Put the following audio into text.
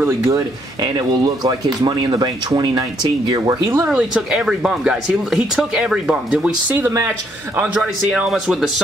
Really good, and it will look like his Money in the Bank 2019 gear where he literally took every bump, guys. He took every bump. Did we see the match Andrade Cien Almas with the